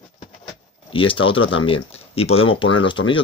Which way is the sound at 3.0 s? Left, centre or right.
Left.